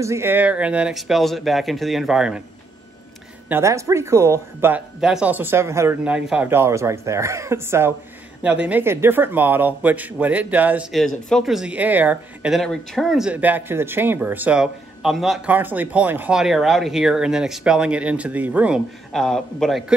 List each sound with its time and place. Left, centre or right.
0.0 s speech: centre
3.4 s speech: centre